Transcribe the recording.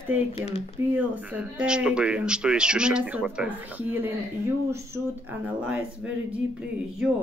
Taking pills, Что еще сейчас не хватает? Of healing, you should analyze very deeply your